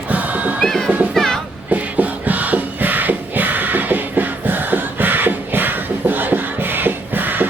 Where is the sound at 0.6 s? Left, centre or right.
Centre.